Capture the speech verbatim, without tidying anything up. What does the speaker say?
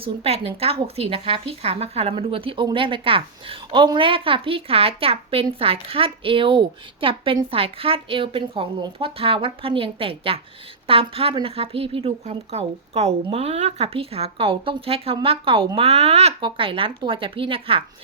ศูนย์แปดหนึ่งเก้าหกสี่นะคะ พี่ขามาค่ะเรามาดูกันที่องค์แรกเลยค่ะ องค์แรกค่ะ พี่ขาจะเป็นสายคาดเอว จะเป็นสายคาดเอวเป็นของหลวงพ่อทาวัดพะเนียงแตกจ้ะตามภาพเลยนะคะ พี่พี่ดูความเก่าเก่ามากค่ะ พี่ขาเก่าต้องใช้คำว่าเก่ามากกอไก่ล้านตัวจ้ะพี่นะคะ